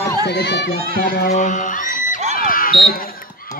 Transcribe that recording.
Second shot clock, Tano. Six.